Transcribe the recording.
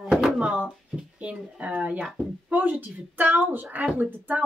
Helemaal in een positieve taal. Dus eigenlijk de taal.